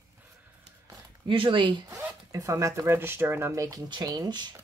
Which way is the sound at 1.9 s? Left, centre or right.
Right.